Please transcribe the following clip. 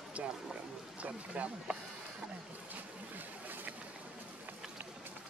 ចាប់ចាប់ចាប់។